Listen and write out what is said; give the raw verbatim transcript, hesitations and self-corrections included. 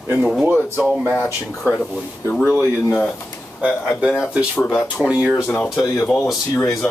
And the woods all match incredibly. It really, in uh, I, I've been at this for about twenty years, and I'll tell you, of all the Sea Rays